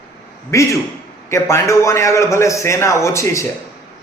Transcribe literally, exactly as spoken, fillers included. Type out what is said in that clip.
બીજું કે પાંડવોની આગળ ભલે સેના ઓછી છે.